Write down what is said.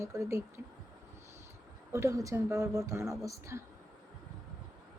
করে দেখবেন। ওটা হচ্ছে আমার বাবার বর্তমান অবস্থা।